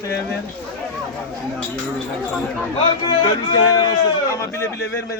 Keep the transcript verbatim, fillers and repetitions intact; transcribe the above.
Ver. Ölürse helal olsun ama bile bile verme.